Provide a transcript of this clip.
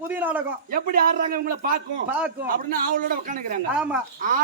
புதிய நாடகம் எப்படி ஆடுறாங்க உங்களை பாக்கும் பாக்கும். அப்படின்னு ஆவலோட உட்காந்துக்கிறாங்க. ஆமா.